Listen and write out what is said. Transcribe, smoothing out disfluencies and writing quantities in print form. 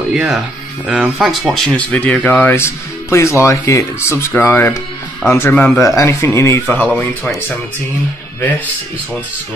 But yeah, thanks for watching this video, guys. Please like it, subscribe, and remember, anything you need for Halloween 2017, this is Haunted Skull.